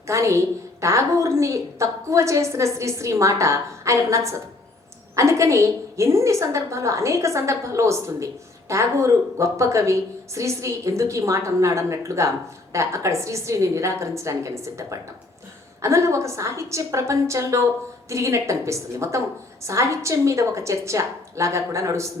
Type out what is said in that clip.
కానీ ఠాగూర్ని తక్కువ చేసిన శ్రీశ్రీ మాట ఆయనకు నచ్చదు. అందుకని ఎన్ని సందర్భాల్లో, అనేక సందర్భాల్లో వస్తుంది, ఠాగూరు గొప్ప కవి, శ్రీశ్రీ ఎందుకు ఈ మాట అన్నాడు అన్నట్లుగా అక్కడ శ్రీశ్రీని నిరాకరించడానికి ఆయన సిద్ధపడ్డాం. అందువల్ల ఒక సాహిత్య ప్రపంచంలో తిరిగినట్టు అనిపిస్తుంది. మొత్తం సాహిత్యం మీద ఒక చర్చ లాగా కూడా నడుస్తుంది.